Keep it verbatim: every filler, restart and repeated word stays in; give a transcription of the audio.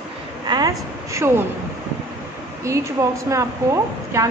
As shown. Each box में आपको क्या।